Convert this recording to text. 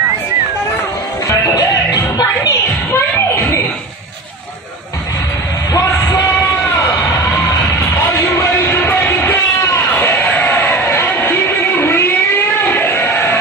What's up? Are you ready to break it down? And keeping it real?